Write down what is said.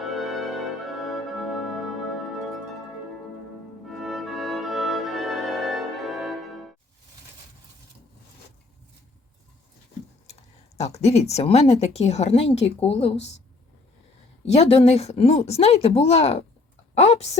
Так, дивіться, в мене такий гарненький колеус. Я до них, ну, знаєте, була абсолютно.